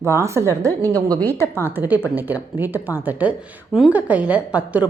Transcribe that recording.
வாசல்லேருந்து நீங்கள் உங்கள் வீட்டை பார்த்துக்கிட்டு இப்படி நிற்கிறோம். வீட்டை பார்த்துட்டு உங்கள் கையில் 10 ரூபாய்.